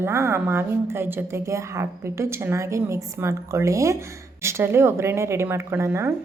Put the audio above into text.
ಮಾವಿನಕಾಯಿ ಜೊತೆಗೆ ಹಾಕಿಬಿಟ್ಟು ಚೆನ್ನಾಗಿ ಮಿಕ್ಸ್ ಮಾಡ್ಕೊಳ್ಳಿ. ಇಷ್ಟರಲ್ಲಿ ಒಗ್ಗರಣೆ ರೆಡಿ ಮಾಡ್ಕೊಳ್ಳೋಣ.